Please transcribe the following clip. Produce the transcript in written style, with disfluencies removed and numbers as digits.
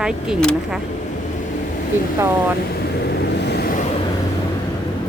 กิ่งนะคะ กิ่งตอน